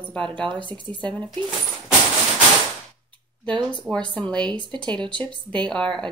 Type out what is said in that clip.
It's about $1.67 a piece. Those or some Lay's potato chips. They are